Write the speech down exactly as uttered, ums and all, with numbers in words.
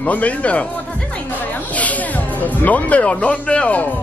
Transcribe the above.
飲んでいいんだよ。もう立てないんだからやめてくれよ。飲んでよ、飲んでよ。